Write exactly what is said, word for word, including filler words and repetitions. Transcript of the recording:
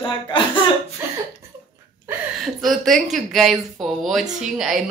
So thank you guys for watching. I know.